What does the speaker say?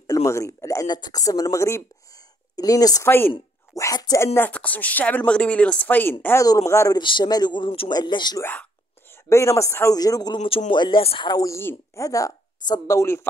المغرب، على أن تقسم المغرب لنصفين، وحتى أنها تقسم الشعب المغربي لنصفين. هذو المغاربة اللي في الشمال يقولوا لهم أنتم ألا شلوحة، بينما الصحراوي في الجنوب يقولوا لهم أنتم ألا صحراويين. هذا تصدوا لي.